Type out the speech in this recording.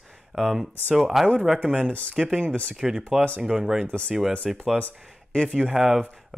So I would recommend skipping the Security Plus and going right into CySA Plus if you have